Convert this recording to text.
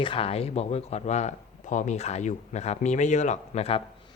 ขายบอกไว้ก่อนว่าพอมีขายอยู่นะครับ มีไม่เยอะหรอกนะครับ